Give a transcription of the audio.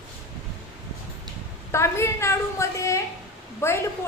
तामिळनाडूमध्ये बैल.